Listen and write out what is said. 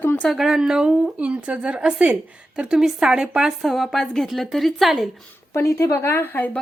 तुमचा गळा 9 इंच जर असेल तर तुम्ही 5.5 5.25 घेतलं तरी चालेल. पण इथे बघा, हा.